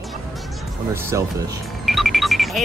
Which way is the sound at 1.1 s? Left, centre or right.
Centre.